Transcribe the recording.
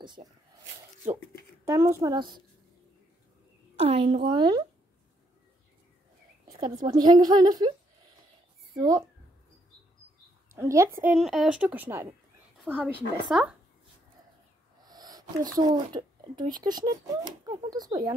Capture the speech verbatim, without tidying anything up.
Bisschen. So, dann muss man das einrollen. Ist gerade das Wort nicht eingefallen dafür. So. Und jetzt in äh, Stücke schneiden. Davor habe ich ein Messer. Das ist so durchgeschnitten. Nennt man das so? Ja.